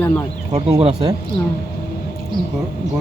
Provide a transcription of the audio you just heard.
আমাৰ। ঘৰত কোন কোন আছে?